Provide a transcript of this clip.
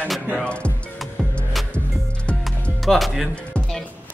Bro. Fuck, dude.